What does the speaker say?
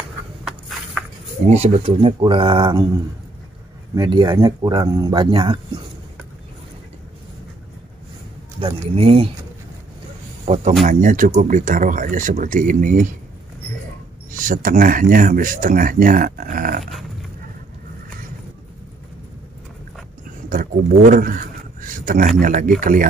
Ini sebetulnya kurang, medianya kurang banyak. Dan ini potongannya cukup ditaruh aja seperti ini, setengahnya, habis setengahnya terkubur, setengahnya lagi kelihatan.